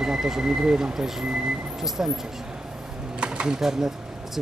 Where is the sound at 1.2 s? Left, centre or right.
Right.